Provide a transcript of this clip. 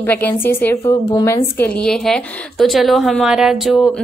Vacancy सिर्फ women's के लिए है। तो चलो हमारा जो